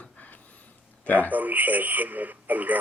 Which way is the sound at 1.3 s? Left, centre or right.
Right.